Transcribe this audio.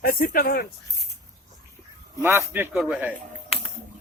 এই ছিপটা ধরেন। মাছ নেট করবো। হ্যাঁ।